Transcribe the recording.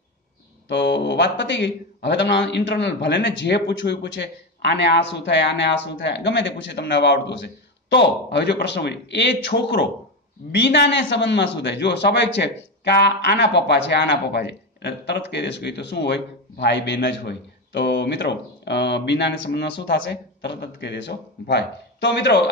તો વાત પતી ગઈ. હવે તમને ઇન્ટરનલ ભલે ને જે પૂછવું એ પૂછે, આને આ શું થાય, આને આ શું થાય, ગમે તે પૂછે, તમને હવે આવડતું હશે. તો હવે જો પ્રશ્ન હોય, એ છોકરો બીનાને સંબંધમાં શું થાય? જો સ્વાભાવિક છે કે આ આના પપ્પા છે, આના પપ્પા છે, એટલે તરત કહી દેશો કે તો શું હોય? ભાઈ બેન જ હોય. તો મિત્રો, બીનાને સંબંધમાં શું થશે? તરત જ કહી દેશો ભાઈ. તો મિત્રો.